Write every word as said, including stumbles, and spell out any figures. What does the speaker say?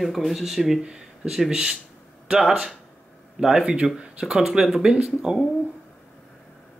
Her kommer ind, så siger vi, så siger vi start live video. Så kontrollerer den forbindelsen, og.